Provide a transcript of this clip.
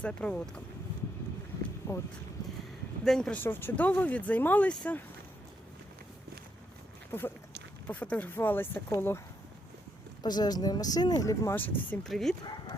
Це проводка. От. День пройшов чудово, відзаймалися, пофотографувалися коло пожежної машини. Гліб машить всім привіт.